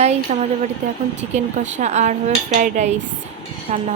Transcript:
Guys, আমাদের বাড়িতে এখন চিকেন কষা আর হবে ফ্রাইড রাইস রান্না।